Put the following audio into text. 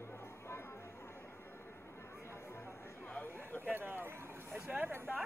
Genau. Einen schönen Tag.